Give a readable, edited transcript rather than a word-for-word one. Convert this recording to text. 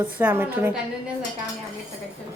হচ্ছে আমি একটু। আমি আগে একটা।